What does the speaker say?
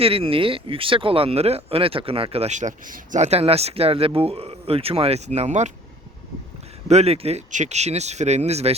Derinliği yüksek olanları öne takın arkadaşlar. Zaten lastiklerde bu ölçüm aletinden var. Böylelikle çekişiniz, freniniz.